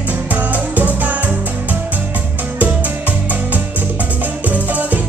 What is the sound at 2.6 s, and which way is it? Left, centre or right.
Music, right.